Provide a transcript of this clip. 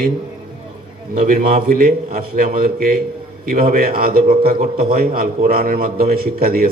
নবীর মাহফিলে আসলে আমাদেরকে কিভাবে আদব রক্ষা করতে হয় আল কোরআনের মাধ্যমে শিক্ষা দিয়েছে।